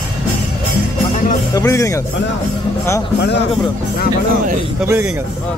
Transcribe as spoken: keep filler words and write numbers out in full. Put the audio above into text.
எப்படி இருக்கீங்க? ஆ வணக்கம் ப்ரோ, எப்படி இருக்கீங்க?